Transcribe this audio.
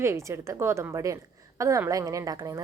വേവിച്ചെടുത്ത ഗോതമ്പടിയാണ്. അത് നമ്മൾ എങ്ങനെ ഉണ്ടാക്കണമെന്ന്.